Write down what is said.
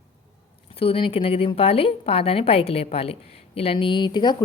సూదిని కిందకి దింపాలి, పాదాన్ని పైకి లేపాలి. ఇలా నీట్గా.